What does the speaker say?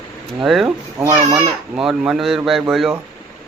અમારો મનવીરભાઈ બોલ્યો.